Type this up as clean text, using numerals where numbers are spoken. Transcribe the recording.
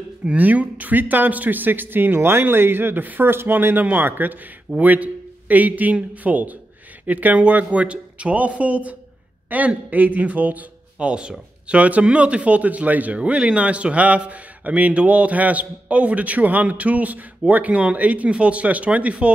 New 3x316 line laser, the first one in the market with 18 volt. It can work with 12 volt and 18 volt also. So it's a multivoltage laser, really nice to have. I mean, DeWalt has over the 200 tools working on 18 volt slash 20 volt.